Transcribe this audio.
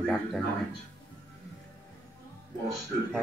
Back then.